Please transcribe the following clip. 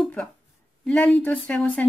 La lithosphère océanique.